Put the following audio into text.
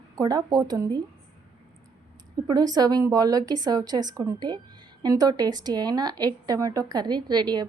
కూడా పోతుంది. ఇప్పుడు సర్వింగ్ బౌల్లోకి సర్వ్ చేసుకుంటే ఎంతో టేస్టీ అయిన egg tomato curry ready.